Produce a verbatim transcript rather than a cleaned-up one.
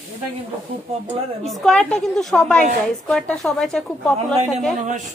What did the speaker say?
এটা কিন্তু খুব পপুলার এবং স্কোয়ারটা কিন্তু সবাই চায়, স্কোয়ারটা সবাই চায়, খুব পপুলার থাকে। মনে হয়।